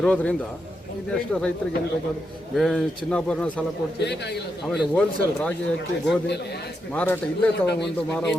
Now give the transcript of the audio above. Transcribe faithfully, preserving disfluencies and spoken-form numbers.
ಇರೋದ್ರಿಂದ ಇನ್ನೆಷ್ಟು ರೈತರಿಗೆ ಏನು ಬೇಕಾದ್ರು ಬೇ ಚಿನ್ನಾಭರಣ ಸಾಲ ಕೊಡ್ತೀವಿ. ಆಮೇಲೆ ಹೋಲ್ಸೇಲ್ ರಾಗಿ, ಅಕ್ಕಿ, ಗೋಧಿ ಮಾರಾಟ ಇಲ್ಲೇ ತಗೊಂಬಂದು ಮಾರೋ.